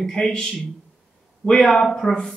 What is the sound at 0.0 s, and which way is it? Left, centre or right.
Speech, centre.